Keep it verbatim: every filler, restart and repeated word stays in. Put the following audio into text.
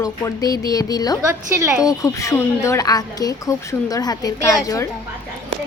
ওপর দিয়েই দিয়ে দিল। তো খুব সুন্দর আঁকে, খুব সুন্দর হাতের কাজ ওর।